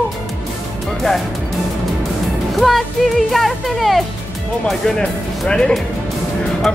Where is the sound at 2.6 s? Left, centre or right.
Centre.